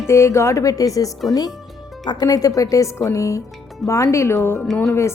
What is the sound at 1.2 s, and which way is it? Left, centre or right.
A woman's voice, left.